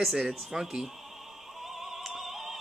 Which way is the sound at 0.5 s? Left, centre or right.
Centre.